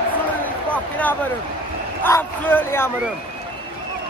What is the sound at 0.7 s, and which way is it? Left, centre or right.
Speech, centre.